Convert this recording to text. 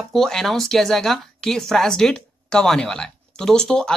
आपको अनाउंस किया जाएगा कि फ्रेश डेट कब आने वाला है। तो दोस्तों।